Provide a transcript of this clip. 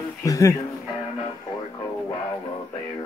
Confusion can a poor koala bear?